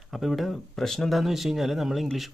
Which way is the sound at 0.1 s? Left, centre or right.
Centre.